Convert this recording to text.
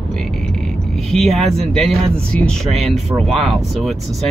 Daniel hasn't seen Strand for a while, so it's